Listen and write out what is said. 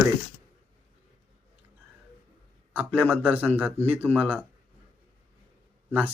आपल्या मतदारसंघात मी तुम्हाला नाशिक.